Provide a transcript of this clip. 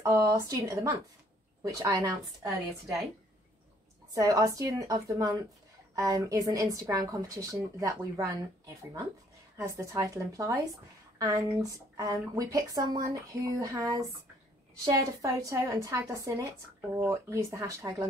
Our Student of the Month, which I announced earlier today. So our Student of the Month is an Instagram competition that we run every month, as the title implies, and we pick someone who has shared a photo and tagged us in it, or used the hashtag.